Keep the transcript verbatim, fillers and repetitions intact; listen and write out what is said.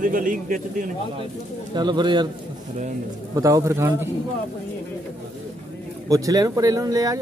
चलो फिर यार बताओ फिर खान जी। पूछ लिया परेलों ले आ।